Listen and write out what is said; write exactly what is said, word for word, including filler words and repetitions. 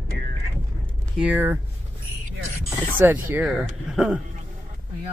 Here. Here. It said here.